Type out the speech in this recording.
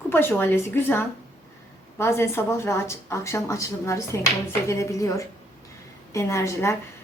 Kupa şövalyesi güzel. Bazen sabah ve akşam açılımları senkronize gelebiliyor enerjiler.